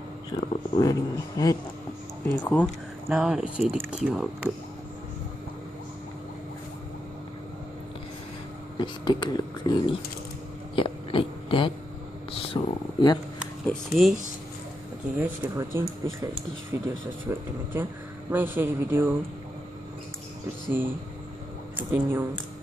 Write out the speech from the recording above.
So wearing a hat, very cool. Now let's see the QR code. Let's take a look clearly. Yep, like that. So yep, that's his. Okay guys, thanks for watching. Please like this video, subscribe to my channel, share the video to see something new.